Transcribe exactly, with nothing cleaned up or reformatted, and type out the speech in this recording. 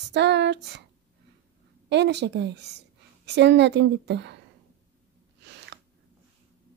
Start! Ayan na siya guys. Isend natin dito.